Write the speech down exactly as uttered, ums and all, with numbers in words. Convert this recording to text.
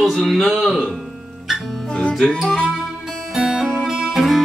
Another day.